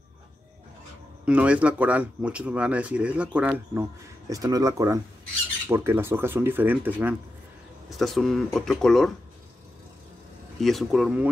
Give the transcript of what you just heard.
No es la coral. Muchos me van a decir, ¿es la coral? No, esta no es la coral, porque las hojas son diferentes, vean. Esta es un otro color y es un color muy